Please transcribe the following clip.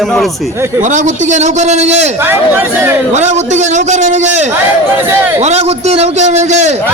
ಹೊರಗುತ್ತಿಗೆ ನೌಕರರಿಗೆ, ಹೊರಗುತ್ತಿಗೆ ನೌಕರರಿಗೆ, ಹೊರಗುತ್ತಿ ನೌಕರರಿಗೆ.